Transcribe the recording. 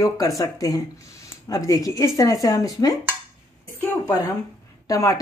कर सकते हैं। अब देखिए इस तरह से हम इसमें इसके ऊपर हम टमाटर।